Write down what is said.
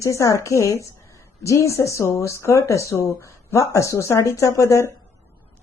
सारखेच जीन्स असो, स्कर्ट असो वा असो साडीचा पदर.